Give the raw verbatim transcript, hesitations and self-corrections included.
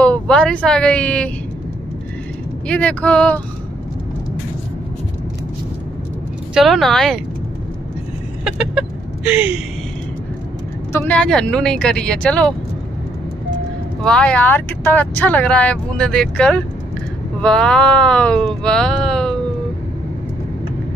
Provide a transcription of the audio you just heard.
बारिश आ गई, ये देखो। चलो ना आए। तुमने आज हन्नू नहीं करी है, चलो। वाह यार कितना अच्छा लग रहा है बूंदे देखकर। वाह वाह।